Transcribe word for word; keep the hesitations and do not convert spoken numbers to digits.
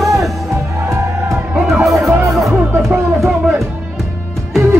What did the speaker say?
Vamos a declararlo juntos todos los hombres. Y